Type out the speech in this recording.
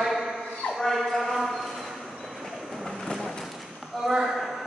Right, tunnel. Over.